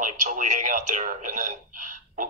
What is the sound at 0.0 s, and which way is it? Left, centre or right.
Speech, right.